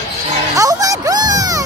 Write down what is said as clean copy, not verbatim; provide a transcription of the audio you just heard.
Oh my God!